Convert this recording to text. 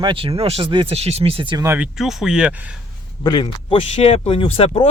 Німеччині. В нього ще, здається, 6 місяців навіть тюфу є. Блін, по щепленню все просто.